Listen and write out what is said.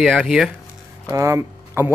Out here. I'm